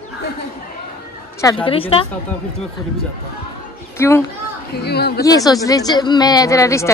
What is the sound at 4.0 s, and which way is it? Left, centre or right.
Speech, centre.